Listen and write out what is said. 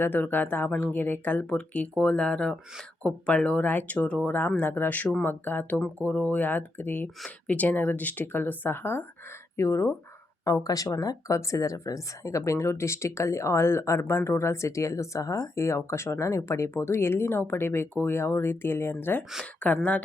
ಚಿತ್ರದುರ್ಗ, ದಾವಣಗೆರೆ, ಕಲಬುರ್ಗಿ, ಕೋಲಾರ, ಕೊಪ್ಪಳ, ರಾಯಚೂರು, ರಾಮನಗರ, ಶಿವಮೊಗ್ಗ, ತುಮಕೂರು, ಯಾದಗಿರಿ, ವಿಜಯನಗರ ಡಿಸ್ಟಿಕಲ್ಲೂ ಸಹ ಇವರು ಅವಕಾಶವನ್ನು ಕಲ್ಪಿಸಿದ್ದಾರೆ ಫ್ರೆಂಡ್ಸ್. ಈಗ ಬೆಂಗಳೂರು ಡಿಸ್ಟಿಕ್ಕಲ್ಲಿ all urban rural ಸಿಟಿಯಲ್ಲೂ ಸಹ ಈ ಅವಕಾಶವನ್ನು ನೀವು ಪಡಿಬೋದು. ಎಲ್ಲಿ ನಾವು ಪಡಿಬೇಕು, ಯಾವ ರೀತಿಯಲ್ಲಿ ಅಂದರೆ ಕರ್ನಾಟಕ.